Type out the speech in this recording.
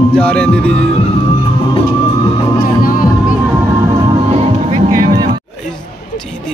जा रहे हैं दीदी जी। दीदी।